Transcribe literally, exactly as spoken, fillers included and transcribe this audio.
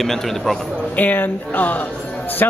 A mentor in the program. And uh, sounds